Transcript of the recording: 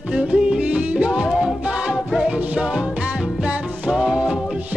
To be your vibration and that soul.